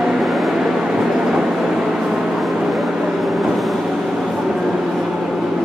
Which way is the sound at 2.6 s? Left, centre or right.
Centre.